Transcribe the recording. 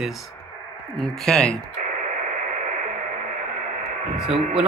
Okay. So when